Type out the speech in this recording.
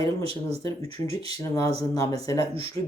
Ayrılmışsınızdır. Üçüncü kişinin ağzından mesela üçlü.